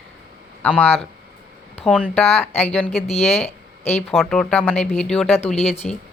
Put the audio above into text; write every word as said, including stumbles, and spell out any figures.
আমার ফোনটা একজনকে দিয়ে এই ফটোটা মানে ভিডিওটা তুলিয়েছি।